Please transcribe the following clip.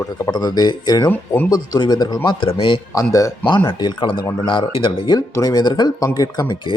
விடுக்கப்பட்டிருந்தது. எனினும் 9 துணைவேந்தர்கள் மாத்திரமே அந்த மாநாட்டில் கலந்து கொண்டனர். இந்த நிலையில் துணைவேந்தர்கள் பங்கேற்காமைக்கு